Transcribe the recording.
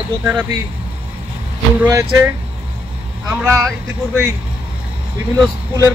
Physiotherapy পুল রয়েছে। আমরা ইতিপূর্বেই বিভিন্ন স্কুলের।